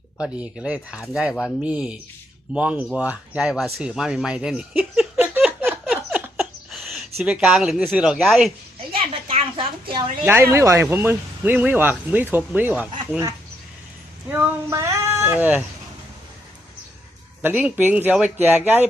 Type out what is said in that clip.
พอดีก็เลยถามยายว่ามีมองบ่ยายว่าซื้อมาใหม่ๆได้นี่ สิไปกลางหรือซื้อดอกยาย ยายไปกลางสองเที่ยวเลย ยายมือไหวผมมือออกมือถบมือออก ยงเบิด เออตะลิงปิงเสียวไปแจกยาย